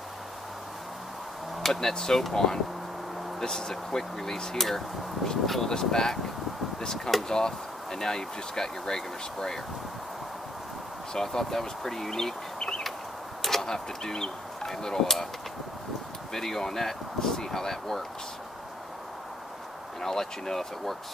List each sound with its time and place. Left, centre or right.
1.6 s speech: centre
7.2 s speech: centre
11.1 s speech: centre
16.3 s speech: centre
20.0 s speech: centre